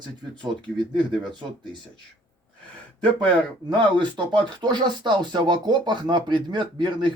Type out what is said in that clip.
20% від них 900 тисяч. Тепер на листопад хто ж остався в окопах на предмет мирних